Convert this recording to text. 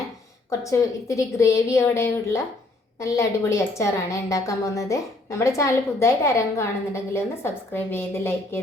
കുറച്ച് ഇത്തിരി ഗ്രേവിയോടെയുള്ള നല്ല അടിപൊളി അച്ചാറാണ് ഉണ്ടാക്കാൻ പോകുന്നത്. നമ്മുടെ ചാനൽ പുതുതായിട്ട് ആരെങ്കിലും കാണുന്നുണ്ടെങ്കിൽ ഒന്ന് സബ്സ്ക്രൈബ് ചെയ്ത് ലൈക്ക് ചെയ്ത്.